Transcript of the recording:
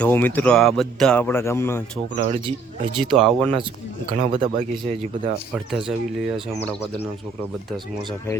જો મિત્રો, આ બધા આપણા ગામના છોકરા હજી તો આવવાના જ ઘણા બધા બાકી છે. હજી બધા અડધા જ આવી રહ્યા છે. અમારા પાદરના છોકરા બધા સમોસા ખાઈ.